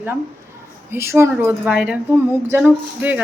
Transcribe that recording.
ভীষণ রোদ বাইরে, একদম মুখ যেন পুড়ে গেল।